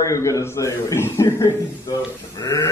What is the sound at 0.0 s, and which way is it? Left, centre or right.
A man's voice, left.